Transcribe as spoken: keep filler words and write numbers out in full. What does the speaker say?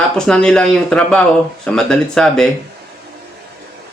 Tapos na nila yung trabaho, sa madalit sabi,